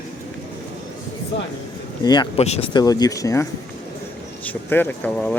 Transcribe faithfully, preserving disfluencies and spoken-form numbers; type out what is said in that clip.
Як пощастило дівчині, а? Чотири кавалери.